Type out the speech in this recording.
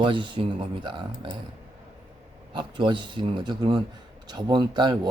좋아질 수 있는 겁니다. 예. 확 좋아질 수 있는 거죠. 그러면 저번 달.